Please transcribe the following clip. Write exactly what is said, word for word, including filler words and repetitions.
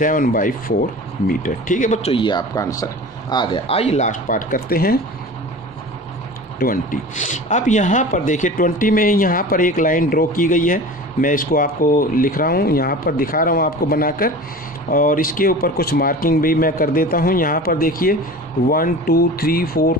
Seven by four metre. ठीक है बच्चों, ये आपका आंसर आ गया। आइए लास्ट पार्ट करते हैं ट्वेंटी। अब यहाँ पर देखिए ट्वेंटी में यहाँ पर एक लाइन ड्रॉ की गई है, मैं इसको आपको लिख रहा हूँ, यहाँ पर दिखा रहा हूँ आपको बनाकर, और इसके ऊपर कुछ मार्किंग भी मैं कर देता हूँ। यहाँ पर देखिए one two three four.